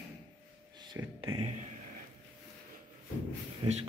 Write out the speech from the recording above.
Set है।